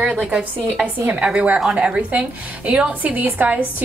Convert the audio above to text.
Like I see him everywhere on everything. And you don't see these guys too